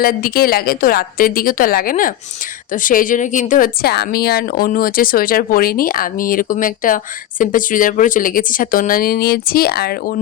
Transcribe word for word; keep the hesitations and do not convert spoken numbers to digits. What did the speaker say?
দিকেই লাগে, তো রাত্রের দিকে তো লাগে না। তো সেই জন্য কিন্তু হচ্ছে আমি আর অনু হচ্ছে সোয়েটার পরিনি, আমি এরকম একটা সিম্পল চুড়িদার পরে চলে গেছি, সাথে ওড়না নিয়ে নিয়েছি আর অনু।